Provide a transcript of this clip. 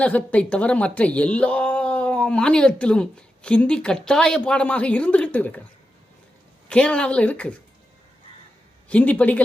தமிழகத்தை தவிர மற்ற எல்லா மாநிலத்திலும் ஹிந்தி கட்டாய பாடமாக இருந்துகிட்டு இருக்கிறது. கேரளாவில் இருக்குது. ஹிந்தி படிக்கல.